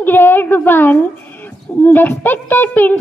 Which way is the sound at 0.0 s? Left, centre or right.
Left.